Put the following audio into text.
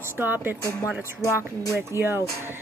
Stop it from what it's rocking with, yo.